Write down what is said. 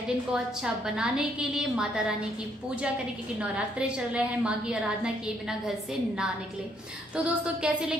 दिन को अच्छा बनाने के लिए माता रानी की पूजा करें, क्योंकि नवरात्रे चल रहे हैं, माँ की आराधना किए बिना घर से ना निकले। तो दोस्तों कैसे लगी?